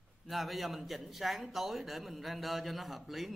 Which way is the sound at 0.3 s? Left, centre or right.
Centre.